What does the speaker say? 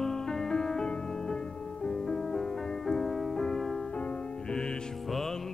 Ich